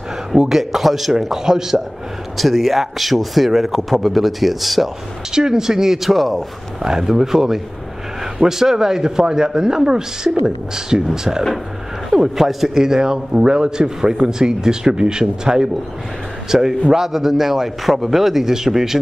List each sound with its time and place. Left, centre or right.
0.5 s speech: centre
2.3 s a man's voice: centre
5.3 s speech: centre
6.8 s a man's voice: right
12.4 s speech: centre
12.7 s a man's voice: centre
16.4 s speech: centre